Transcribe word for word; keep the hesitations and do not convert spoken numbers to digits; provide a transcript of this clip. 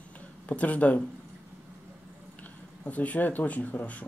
Подтверждаю. Освещает очень хорошо.